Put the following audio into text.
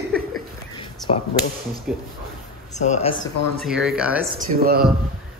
It's poppin', bro. What's good? So Estefan's here, guys, to